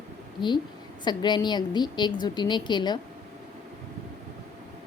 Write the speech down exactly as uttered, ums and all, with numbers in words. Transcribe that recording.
ही सगळ्यांनी अगदी एकजुटीने केलं.